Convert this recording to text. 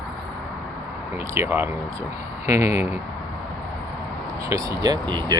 Які гарненькі. Щось їдять і їдять.